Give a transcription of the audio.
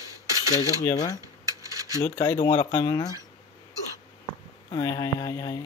Siaijok biaba. Loot ka·e donga rakamingna. Hai, hai, hai, hai.